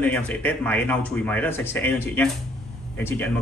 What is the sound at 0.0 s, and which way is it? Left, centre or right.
A man's voice, centre.